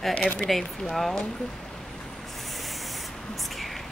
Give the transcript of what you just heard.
A everyday vlog. I'm scared.